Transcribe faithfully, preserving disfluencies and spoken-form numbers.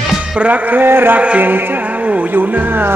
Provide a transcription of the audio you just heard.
รักแท้รักจริงเจ้าอยู่ไหน